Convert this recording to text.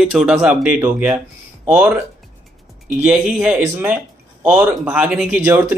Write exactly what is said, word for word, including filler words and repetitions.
छोटा सा अपडेट हो गया और यही है इसमें, और भागने की जरूरत।